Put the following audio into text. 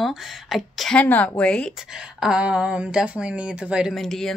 I cannot wait. Definitely need the vitamin D.